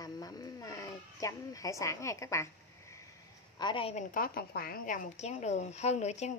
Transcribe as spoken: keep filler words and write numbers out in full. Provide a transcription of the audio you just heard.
Mắm chấm hải sản này các bạn. Ở đây mình có tầm khoảng gần một chén đường, hơn nửa chén.